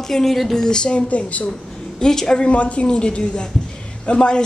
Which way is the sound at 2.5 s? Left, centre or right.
Left.